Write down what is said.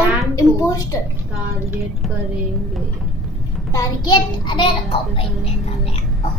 Impostor target करेंगे। Target, अरे।